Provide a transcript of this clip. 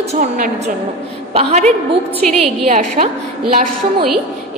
ঝর্ণার জন্য। পাহাড়ের বুক চিরে এগিয়ে আসা লাস্যময়ী।